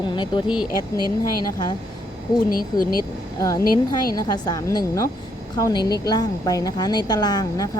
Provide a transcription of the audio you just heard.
ในตัวที่แอดเน้นให้นะคะ คู่นี้คือเน้นให้นะคะ31เนาะเข้าในเลขล่างไปนะคะ ในตารางนะคะ